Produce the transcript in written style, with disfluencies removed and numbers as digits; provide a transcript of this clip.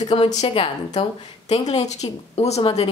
Fica muito chegado. Então, tem cliente que usa madeira.